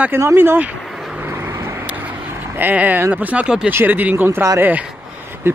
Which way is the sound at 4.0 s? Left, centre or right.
Right.